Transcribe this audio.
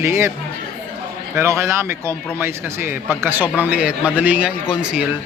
Liit. Pero kailangan may compromise kasi eh. Pagka sobrang liit, madali nga i-conceal.